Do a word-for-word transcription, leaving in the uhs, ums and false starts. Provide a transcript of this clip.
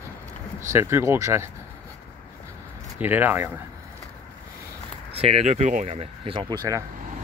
C'est le plus gros que j'ai. Il est là, regardez. C'est les deux plus gros, regardez. Ils ont poussé là.